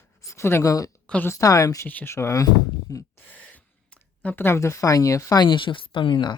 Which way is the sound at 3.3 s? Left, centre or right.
Centre.